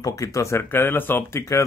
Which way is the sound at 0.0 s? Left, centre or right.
Left.